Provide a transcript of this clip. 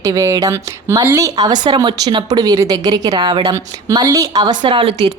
వేయడం, మళ్ళీ అవసరం వచ్చినప్పుడు వీరి దగ్గరికి రావడం, మళ్ళీ అవసరాలు.